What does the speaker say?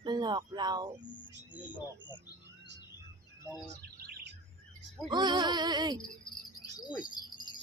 มันหลอกเรา ไม่ได้หลอกหรอกเรา อุ้ยอุ้ยอุ้ยอุ้ย อุ้ย